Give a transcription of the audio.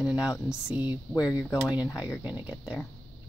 In and out and see where you're going and how you're going to get there.